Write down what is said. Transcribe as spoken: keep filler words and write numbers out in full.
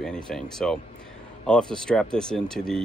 anything. So I'll have to strap this into the